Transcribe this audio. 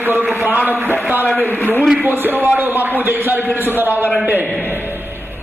కొరకు ప్రాణం పెట్టాలని నూరిపోసిన వాడు మాకు జయశాలి పిడి సుందరరావు గారు అంటే.